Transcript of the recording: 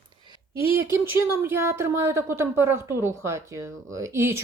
І яким чином я тримаю таку температуру в хаті? І